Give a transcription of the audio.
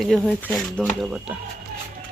হয়েছে একদম জবাটা।